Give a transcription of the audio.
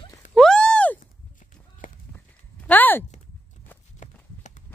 Woo! Hey!